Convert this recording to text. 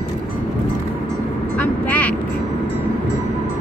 I'm back.